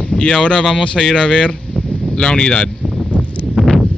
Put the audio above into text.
Y ahora vamos a ir a ver la unidad.